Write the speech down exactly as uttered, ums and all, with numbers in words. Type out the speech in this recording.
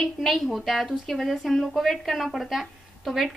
नहीं होता है, तो उसकी वजह से हम लोग को वेट करना पड़ता है। तो वेट।